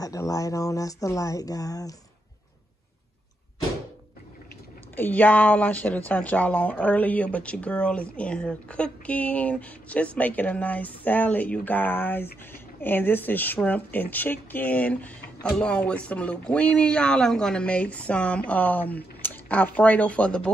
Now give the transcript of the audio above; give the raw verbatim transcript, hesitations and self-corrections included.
Got the light on. That's the light, guys. Y'all, I should have turned y'all on earlier, but your girl is in here cooking. Just making a nice salad, you guys. And this is shrimp and chicken along with some linguine, y'all. I'm gonna make some um, Alfredo for the boys.